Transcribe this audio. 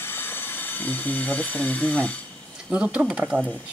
Воды, что ли, нет, не знаю. Но тут трубы прокладывают.